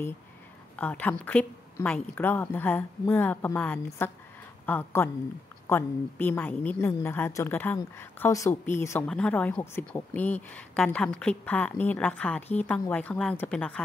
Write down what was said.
ทำคลิปใหม่อีกรอบนะคะ เมื่อประมาณสัก ก่อนปีใหม่นิดนึงนะคะ จนกระทั่งเข้าสู่ปี 2566 นี่การทำคลิปพระนี่ราคาที่ตั้งไว้ข้างล่างจะเป็นราคา